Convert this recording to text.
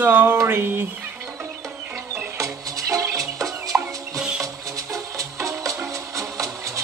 Sorry.